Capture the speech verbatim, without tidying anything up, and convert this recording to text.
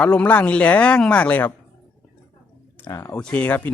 ลมล่างนี่แรงมากเลยครับ อ่าโอเคครับพี่